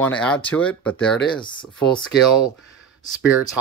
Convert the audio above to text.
Want to add to it, but there it is. Full scale Spirit.